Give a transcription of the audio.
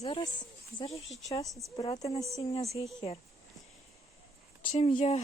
Зараз вже час збирати насіння з гейхер. Чим я